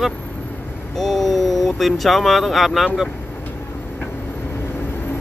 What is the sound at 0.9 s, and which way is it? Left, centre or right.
Speech, centre.